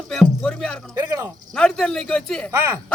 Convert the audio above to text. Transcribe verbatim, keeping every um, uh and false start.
பொறுமையா இருக்கணும். இருக்கணும். நடுத்தர நிக்க வச்சு. ஆ.